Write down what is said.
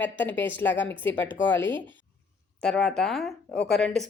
మెత్తని పేస్ట్ లాగా మిక్సీ పట్టుకోవాలి. తర్వాత ఒక 2